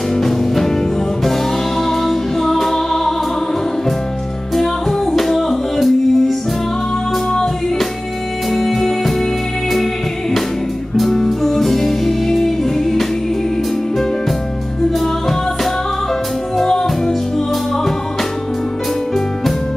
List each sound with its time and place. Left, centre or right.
0.2 s music: centre
4.6 s music: centre
8.5 s music: centre
11.0 s music: centre
16.5 s music: centre